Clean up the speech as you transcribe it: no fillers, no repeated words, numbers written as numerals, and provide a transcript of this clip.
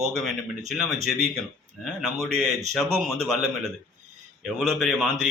போக வேண்டும் என்று சொல்லி நம்ம ஜெபிக்கணும். நம்முடைய ஜெபம் வந்து வல்லமையுள்ளது. எவ்வளோ பெரிய மாந்திரிக.